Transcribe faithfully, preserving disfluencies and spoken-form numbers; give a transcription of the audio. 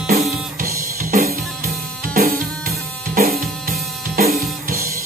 (no speech)